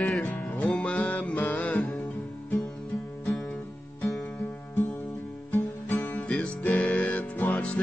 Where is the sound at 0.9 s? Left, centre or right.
Left.